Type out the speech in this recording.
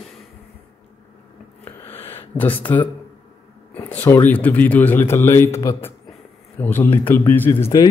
Just sorry if the video is a little late, but I was a little busy these days.